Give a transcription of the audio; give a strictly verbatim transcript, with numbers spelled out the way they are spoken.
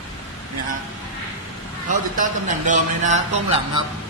เนี่ยฮะ เขาติดตั้งตำแหน่งเดิมเลยนะกล้องหลังครับ